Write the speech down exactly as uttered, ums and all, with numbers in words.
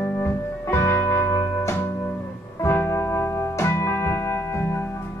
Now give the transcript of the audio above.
(no speech)